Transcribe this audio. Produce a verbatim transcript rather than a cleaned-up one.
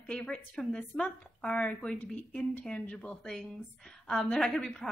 Favorites from this month are going to be intangible things. Um, they're not gonna be products.